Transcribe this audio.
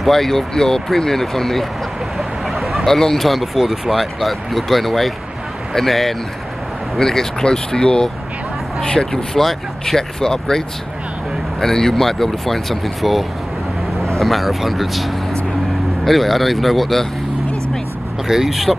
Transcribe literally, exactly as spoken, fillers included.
Buy your, your premium economy a long time before the flight, like you're going away, and then when it gets close to your scheduled flight, check for upgrades, and then you might be able to find something for a matter of hundreds. Anyway, I don't even know what the... It is crazy. Okay, you stop.